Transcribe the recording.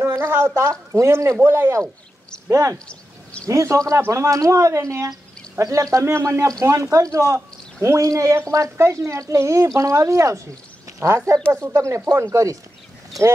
ભણવા ના આવતા, હું એમને બોલાઈ આવું. બેન, જે છોકરા ભણવા ન આવે ને એટલે તમે મને ફોન કરજો, હું એને એક વાત કહીશ ને એટલે એ ભણવા આવી આવશે. હા સરપંચ, હું તમને ફોન કરીશ. એ.